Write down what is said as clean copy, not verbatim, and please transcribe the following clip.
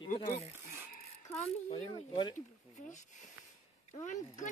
Keep it on there. Come here, you stupid fish. I'm gonna.